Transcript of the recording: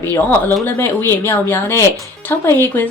ပြီးတော့အလုပ်လက်မဲ့ဦးရေမြောက်များနဲ့ထောက်ပံ့ရေးကွင်း။